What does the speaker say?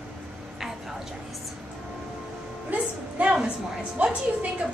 I apologize. Miss Morris, what do you think of